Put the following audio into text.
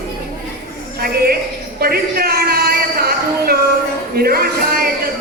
ಹಾಗೆಯೇ ಪರಿತ್ರಾಣಾಯ ಸಾಧೂನಾಂ ವಿನಾಶಾಯ ಚ.